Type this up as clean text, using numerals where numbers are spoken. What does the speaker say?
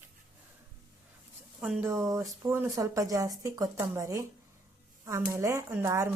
ಒಂದು ಸ್ಪೂನ್ ಸ್ವಲ್ಪ ಜಾಸ್ತಿ ಕೊತ್ತಂಬರಿ, ಆಮೇಲೆ ಒಂದು 6.